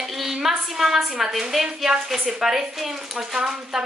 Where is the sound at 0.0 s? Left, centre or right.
Centre.